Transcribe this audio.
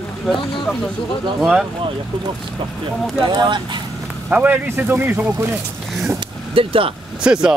Non, non, le droit. Ouais. Il y a que moi qui suis par terre. Ah ouais, lui c'est Domi, je reconnais. Delta. C'est ça.